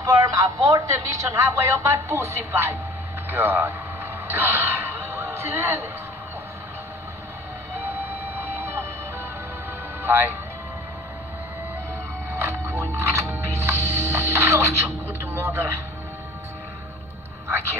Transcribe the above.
Sperm abort the mission halfway up my pussy pipe. God. God damn it. Hi. I'm going to be such a good mother. I can't.